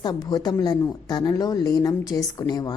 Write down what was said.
భూతములను తనలో లీనం చేసుకునేవాడు.